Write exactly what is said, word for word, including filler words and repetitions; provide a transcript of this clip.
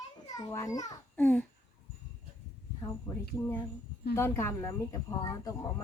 เมื่อวานนี้ อืม เฮาบ่ได้กินหยังตอนค่ำนะมีแต่พอเฮาต้มออกมา